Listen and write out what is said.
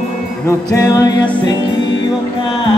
No te vayas a equivocar.